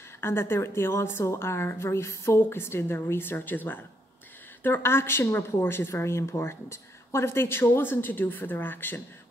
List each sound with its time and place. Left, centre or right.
0.2 s a woman's voice: left